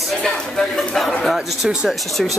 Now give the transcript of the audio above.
Right, just 2 secs, just 2 secs.